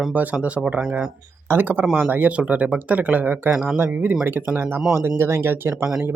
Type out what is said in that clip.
ரொம்ப சந்தோஷப்படுறாங்க. அதுக்கப்புறமா அந்த ஐயர் சொல்கிறாரு, பக்தர்களுக்காக நான் தான் விபூதி மடிக்க சொன்னேன், அந்த அம்மா வந்து இங்கே தான் எங்கேயாச்சும் இருப்பாங்க, நீங்கள்.